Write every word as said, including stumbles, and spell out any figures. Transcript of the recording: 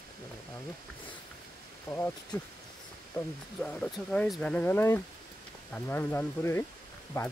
आएको। एकदम जाडो छ गाइस, बिहान बिहानै धान मार्नु जानु पऱ्यो है। भात।